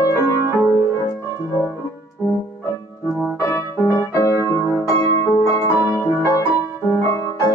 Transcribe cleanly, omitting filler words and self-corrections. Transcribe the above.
(no speech)